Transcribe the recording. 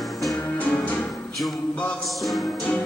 Jukebox.